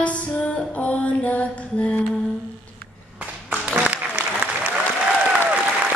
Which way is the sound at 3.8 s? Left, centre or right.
Right.